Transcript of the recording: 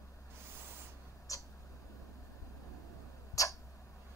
T. T.